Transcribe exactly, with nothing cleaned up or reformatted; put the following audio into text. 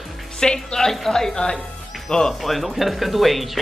Sem... Ai, ai, ai. Ó, ó, eu não quero ficar doente.